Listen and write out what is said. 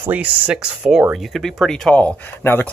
6'4". You could be pretty tall. Now, the